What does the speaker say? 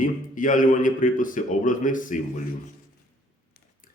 Ялювані приписи образних символів.